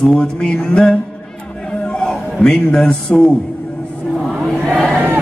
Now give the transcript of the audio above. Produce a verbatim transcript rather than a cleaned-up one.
Szólt minden, minden szó.